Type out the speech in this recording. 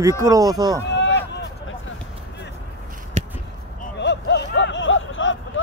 미끄러워서.